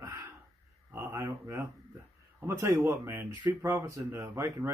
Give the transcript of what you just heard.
I don't. Yeah. I'm gonna tell you what, man. The Street Profits and the Viking.